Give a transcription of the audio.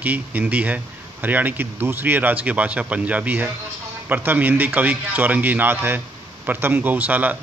की हिंदी है। हरियाणा की दूसरी राजकीय भाषा पंजाबी है। प्रथम हिंदी कवि चौरंगीनाथ है। प्रथम गौशाला